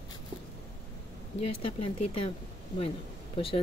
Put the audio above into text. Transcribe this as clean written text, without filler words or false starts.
Yo esta plantita, bueno, pues.